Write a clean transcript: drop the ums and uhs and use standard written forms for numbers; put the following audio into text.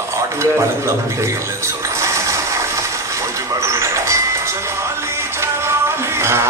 படத்துல நம்பிக்கை இல்லைன்னு சொல்றேன்.